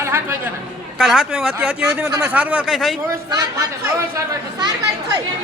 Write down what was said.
કાલ 7 વાગે. અત્યાર સુધીમાં તમારી સારવાર કઈ થઈ? સારવાર થઈ.